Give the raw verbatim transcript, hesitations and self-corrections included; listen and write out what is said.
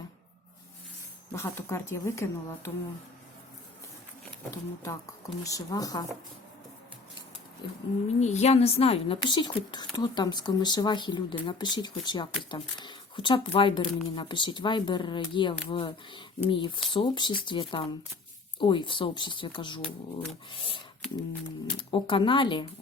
Багато карт я викинула, тому, тому так, Комишуваха. Мені, я не знаю, напишіть хоч, хто там з Комишувахи люди, напишіть хоч якось там. Хоча б Вайбер мені напишіть. Вайбер є в мій в сообществі там. Ой, в сообществі кажу, м, о каналі.